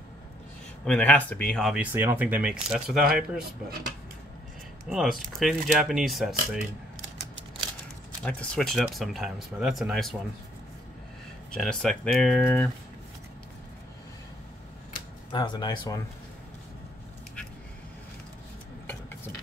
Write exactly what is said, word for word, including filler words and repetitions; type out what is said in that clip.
I mean, there has to be, obviously. I don't think they make sets without hypers, but I don't know, it's crazy Japanese sets. They like to switch it up sometimes, but that's a nice one. Genesect there. That was a nice one. Kind of put some